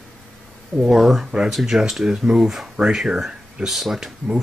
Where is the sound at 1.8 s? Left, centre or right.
Centre.